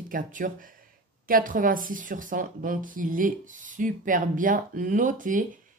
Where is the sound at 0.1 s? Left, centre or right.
Right.